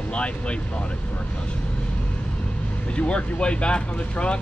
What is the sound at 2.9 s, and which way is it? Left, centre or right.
Speech, left.